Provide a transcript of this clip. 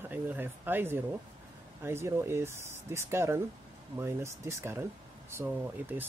I will have I0. I0 is this current minus this current, so it is